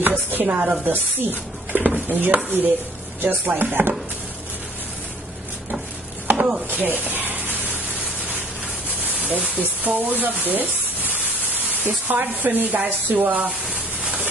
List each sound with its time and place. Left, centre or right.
0.0 s chopping: right
1.2 s speech: right
6.3 s chopping: centre
6.7 s spray: right
10.4 s a sound: right
11.9 s speech: right
13.1 s a sound: right